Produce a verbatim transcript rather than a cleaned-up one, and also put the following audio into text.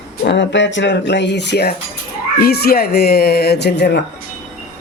பேச்சுலருக்கெலாம் ஈஸியாக ஈஸியாக இது செஞ்சிடலாம்.